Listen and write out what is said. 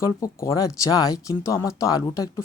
বিকল্প করা যায়, কিন্তু আমার তো আলুটা একটু।